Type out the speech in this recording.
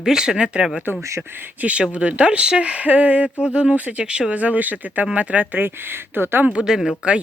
Більше не треба, тому що ті, що будуть далі плодоносити, якщо ви залишите там метра 3, то там буде мілка.